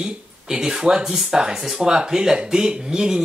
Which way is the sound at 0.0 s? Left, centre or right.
Centre.